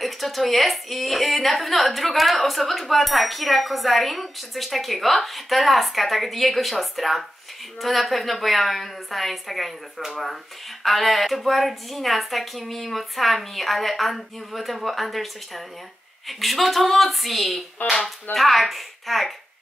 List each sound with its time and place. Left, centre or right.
0.0 s a woman's voice: centre
17.8 s a sound: left
18.3 s a woman's voice: centre